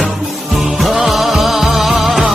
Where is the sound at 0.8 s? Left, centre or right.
Centre.